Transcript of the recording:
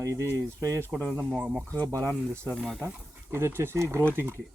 ఇది స్ప్రే చేసుకోవడం వల్ల మొక్కగా బలాన్ని అందిస్తుంది అనమాట. ఇది వచ్చేసి గ్రోతింగ్కి.